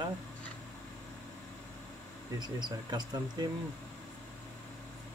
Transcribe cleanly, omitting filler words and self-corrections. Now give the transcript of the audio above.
This is a custom theme.